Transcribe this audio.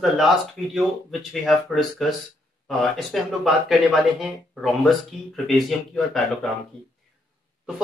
The last video which we have to discuss, इसमें हम लोग बात करने वाले हैं रोम्बस की, ट्रेपेजियम की और पैरेललोग्राम की। तो।